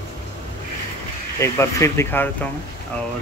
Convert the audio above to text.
एक बार फिर दिखा देता हूँ मैं। और।